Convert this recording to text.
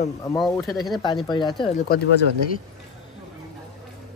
म उठेदेखि नै पानी परिरहेको थियो। अहिले कति बज्यो भनेदेखि।